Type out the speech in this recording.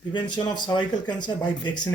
Prevention of cervical cancer by vaccination.